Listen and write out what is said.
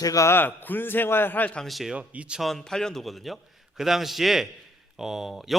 제가 군 생활할 당시에요. 2008년도거든요. 그 당시에.